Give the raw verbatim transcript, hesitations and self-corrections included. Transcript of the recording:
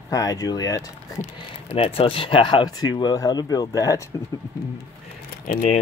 Hi, Juliet. And that tells you how to uh, how to build that. And then.